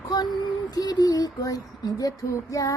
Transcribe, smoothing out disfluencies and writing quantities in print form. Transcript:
คนที่ดีกว่าอย่าถูกยา